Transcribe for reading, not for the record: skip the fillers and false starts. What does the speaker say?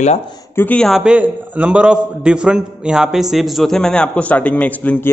मिला, क्योंकि यहाँ पे number of different यहाँ पे शेप्स जो थे मैंने आपको स्टार्टिंग में एक्सप्लेन किया।